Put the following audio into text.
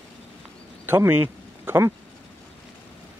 Tommy, komm.